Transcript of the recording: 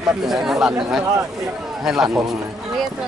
Lăn ngai. Hai lăn.